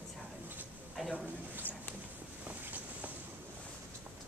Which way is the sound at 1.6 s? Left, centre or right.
Left.